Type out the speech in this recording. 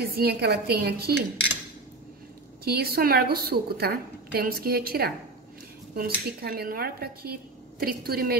Que ela tem aqui, que isso amarga o suco, tá? Temos que retirar. Vamos picar menor para que triture melhor.